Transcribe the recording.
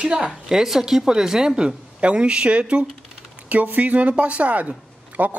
Tirar. Esse aqui, por exemplo, é um enxerto que eu fiz no ano passado. Ó.